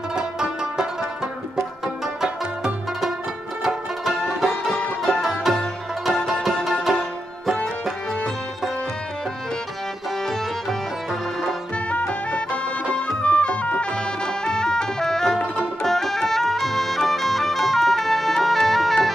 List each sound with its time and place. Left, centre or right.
0.1 s music: centre
2.2 s music: centre
4.4 s music: centre
6.1 s music: centre
12.1 s music: left
14.2 s music: centre